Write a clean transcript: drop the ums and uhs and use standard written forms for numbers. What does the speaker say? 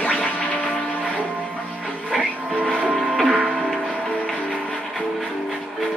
(no speech)